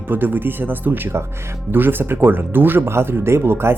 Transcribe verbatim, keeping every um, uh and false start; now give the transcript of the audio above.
Подивитися на стульчиках. Дуже все прикольно. Дуже багато людей було.